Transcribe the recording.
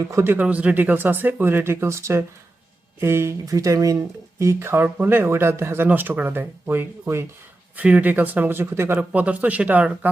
ক্ষতিকারক রেডিক্যালস আছে, ওই রেডিক্যালসটা এই ভিটামিন ই খাওয়ার ফলে ওইটা দেখা যায় নষ্ট করে দেয়। ওই ওই ফ্রি রেডিক্যালস নামক যে ক্ষতিকারক পদার্থ সেটা আর কাজ।